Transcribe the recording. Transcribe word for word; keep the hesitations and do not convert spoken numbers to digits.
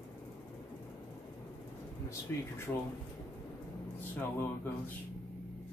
And the speed control, see how low it goes.